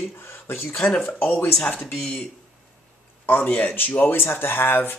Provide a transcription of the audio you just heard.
Like, you kind of always have to be on the edge. You always have to have